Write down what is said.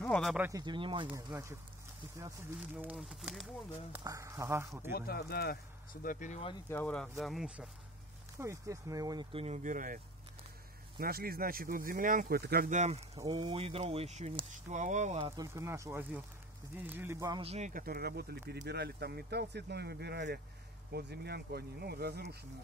Ну вот, обратите внимание, значит, если отсюда видно, вон этот полигон, да. Ага, вот видно. Да, сюда переводить овраг, да, мусор. Ну, естественно, его никто не убирает. Нашли, значит, вот землянку. Это когда ООО «Ядрова» еще не существовало, а только наш возил. Здесь жили бомжи, которые работали, перебирали там металл цветной, выбирали. Вот землянку они, ну, разрушенную.